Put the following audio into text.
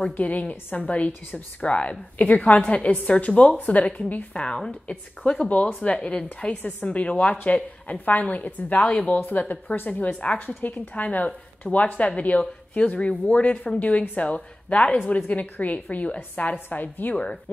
For getting somebody to subscribe. If your content is searchable so that it can be found, it's clickable so that it entices somebody to watch it, and finally, it's valuable so that the person who has actually taken time out to watch that video feels rewarded from doing so, that is what is going to create for you a satisfied viewer.